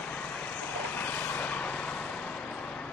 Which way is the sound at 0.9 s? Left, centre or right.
Left.